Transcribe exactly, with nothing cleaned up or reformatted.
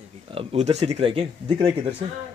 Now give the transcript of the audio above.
अब उधर से दिख रहा है क्या? दिख रहा है किधर से?